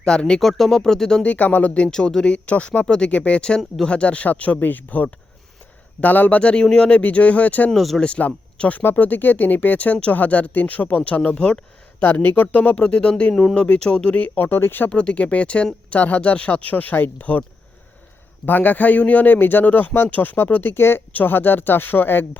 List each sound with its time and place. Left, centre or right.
0.0 s speech: centre
1.2 s speech: left
1.9 s speech: centre
7.0 s speech: left
7.7 s speech: centre
8.0 s speech: centre
8.8 s speech: left
11.9 s speech: left
13.3 s speech: centre
13.6 s speech: centre
14.3 s a man's voice: left
14.8 s speech: centre
18.4 s a man's voice: left